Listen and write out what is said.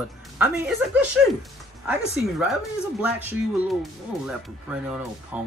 I mean, it's a good shoe. I can see me right. I mean, it's a black shoe with a little leopard print on it, a little pony.